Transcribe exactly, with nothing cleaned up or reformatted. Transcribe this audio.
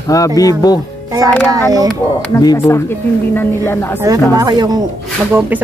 Ah, Bibo. Sayang Kaya nga eh. ano po, nagkasakit, hindi na nila naasikaso. Ano ba ako yung mag-uumpisa.